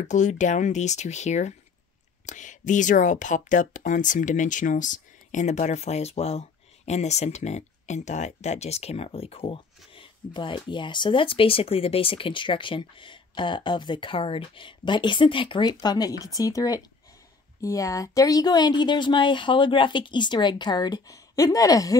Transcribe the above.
Glued down these two here. These are all popped up on some dimensionals and the butterfly as well, and the sentiment, and thought that just came out really cool. But yeah, so that's basically the basic construction of the card. But isn't that great fun that you can see through it? Yeah, there you go, Andy. There's my holographic Easter egg card. Isn't that a